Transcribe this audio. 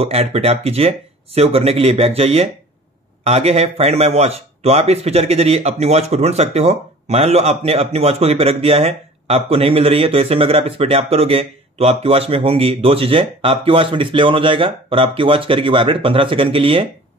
तो ऐड पे टैप कीजिए, सेव करने के लिए बैक जाइए। आगे है find my watch, तो आप इस फीचर के जरिए अपनी वॉच को ढूंढ सकते हो। मान लो आपने अपनी वॉच को कहीं पे रख दिया है, आपको नहीं मिल रही है, तो ऐसे में अगर आप इस पे टैप करोगे तो आपकी वॉच में होंगी दो चीजें। आपकी वॉच में डिस्प्ले ऑन हो जाएगा और आपकी वॉच करेगी वाइब्रेट 15 सेकंड के लिए।